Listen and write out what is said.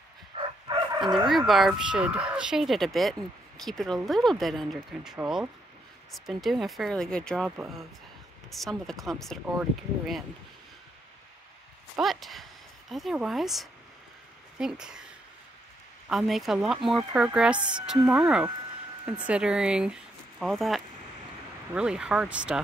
And the rhubarb should shade it a bit and keep it a little bit under control. It's been doing a fairly good job of some of the clumps that already grew in. But otherwise, I think I'll make a lot more progress tomorrow, considering all that really hard stuff.